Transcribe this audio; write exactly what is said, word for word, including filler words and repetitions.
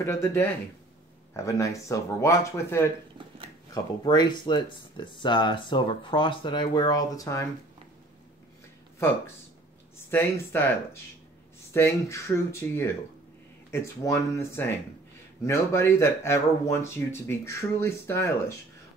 Of the day. Have a nice silver watch with it, a couple bracelets, this uh, silver cross that I wear all the time. Folks, staying stylish, staying true to you, it's one and the same. Nobody that ever wants you to be truly stylish